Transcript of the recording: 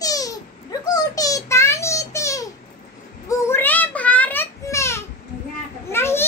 भ्रुकुटी तानी थी, पूरे भारत में नहीं।